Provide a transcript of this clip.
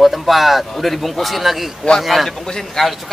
Bawa tempat, udah dibungkusin lagi kuahnya. Kalau dibungkusin, kalau suka.